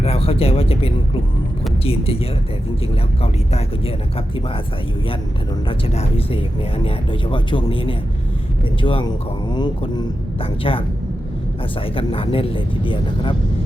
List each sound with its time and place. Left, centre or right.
0.0 s speech: left
5.6 s speech: left
11.9 s speech: left